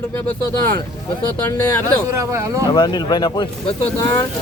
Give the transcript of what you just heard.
રૂપિયા 203, 203 ને આપી દો. હવે અનિલભાઈ ના પૂછ. 203.